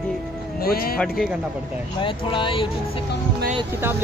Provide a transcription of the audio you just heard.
कुछ हटके करना पड़ता है। मैं थोड़ा यूट्यूब से कम, मैं किताब।